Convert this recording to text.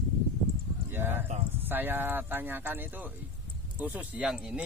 Ya, saya tanyakan itu khusus yang ini.